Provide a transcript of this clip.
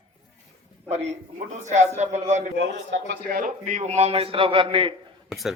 మరి ఉంగుటూరు శాసనసభ్యుల వారిని గౌరవ సర్పంచ్ గారు పి ఉమామహేశ్వరరావు గారిని.